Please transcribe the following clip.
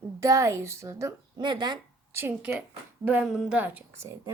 Daha iyi suladım. Neden? Çünkü ben bunu daha çok sevdim.